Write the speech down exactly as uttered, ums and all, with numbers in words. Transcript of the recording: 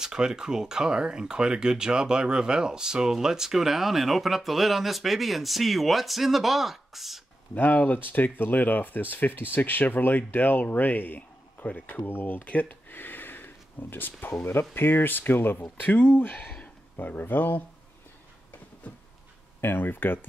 It's quite a cool car and quite a good job by Revell. So let's go down and open up the lid on this baby and see what's in the box. Now let's take the lid off this fifty-six Chevrolet Del Rey. Quite a cool old kit. We'll just pull it up here. Skill level two by Revell. And we've got